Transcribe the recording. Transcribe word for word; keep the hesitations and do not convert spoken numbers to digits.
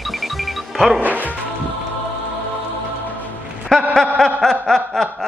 바로.